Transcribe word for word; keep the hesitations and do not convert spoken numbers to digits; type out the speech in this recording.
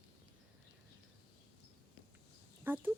А тут.